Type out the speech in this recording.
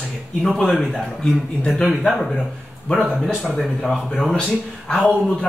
Qué. Y no puedo evitarlo. Intento evitarlo, pero bueno, también es parte de mi trabajo. Pero aún así hago un ultra.